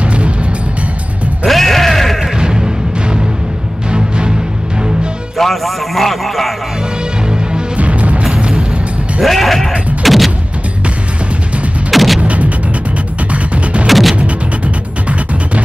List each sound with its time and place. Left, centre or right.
0.0 s music: right
1.5 s music: centre
2.3 s music: centre
5.4 s a sound: centre
7.2 s music: right
7.8 s music: right
8.2 s music: right
9.2 s sheep: centre
10.0 s a sound: centre
11.9 s artillery fire: centre
12.2 s music: right
13.8 s music: centre